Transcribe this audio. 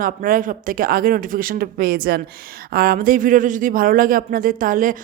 আপনারা সবথেকে আগে নোটিফিকেশানটা পেয়ে যান। আর আমাদের এই ভিডিওটা যদি ভালো লাগে আপনাদের, তাহলে।